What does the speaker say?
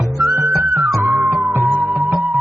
(no speech)